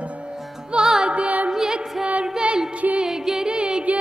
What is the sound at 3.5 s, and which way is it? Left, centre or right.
Music, right.